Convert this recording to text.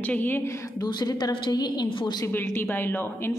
चाहिए, दूसरी तरफ चाहिए enforceability by law.